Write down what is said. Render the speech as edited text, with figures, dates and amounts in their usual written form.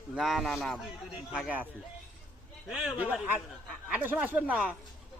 না না না, ফাঁকে আছি। 8টার সময় আসবেন না?